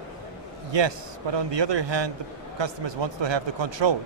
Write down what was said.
Yes, but on the other hand, the customers want to have the control.